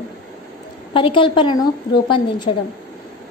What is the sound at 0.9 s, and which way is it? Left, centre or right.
A woman's voice, left.